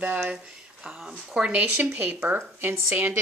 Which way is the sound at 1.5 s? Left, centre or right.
Right.